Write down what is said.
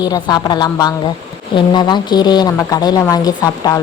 கீரை சாப்பிடலாம் வாங்க. என்ன தான் கீரையை நம்ம கடையில் வாங்கி சாப்பிட்டாலும்.